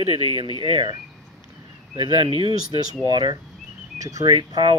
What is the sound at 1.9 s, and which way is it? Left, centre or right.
Speech, right.